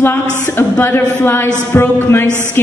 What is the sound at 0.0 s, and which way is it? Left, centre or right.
A woman's voice, left.